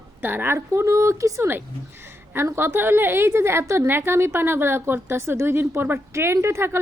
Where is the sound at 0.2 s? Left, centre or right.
Right.